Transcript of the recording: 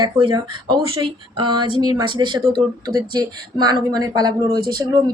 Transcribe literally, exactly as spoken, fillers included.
এক হয়ে যা। অবশ্যই ঝিমির মাসিদের সাথেও তোর তোদের যে মান অভিমানের পালাগুলো রয়েছে সেগুলো।